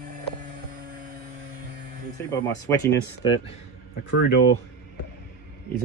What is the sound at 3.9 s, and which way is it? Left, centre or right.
Speech, left.